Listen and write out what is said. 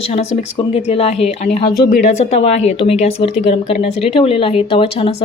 छान असं मिक्स करून घेतलेला आहे आणि हा जो बिडाचा तवा आहे तो मी गॅसवरती गरम करण्यासाठी ठेवलेला आहे. तवा छान असा.